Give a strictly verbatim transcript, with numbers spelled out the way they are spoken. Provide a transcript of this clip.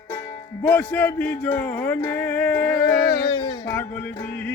বসে বিজনে পাগল।